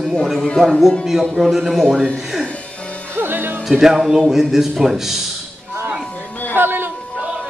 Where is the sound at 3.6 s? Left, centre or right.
Centre.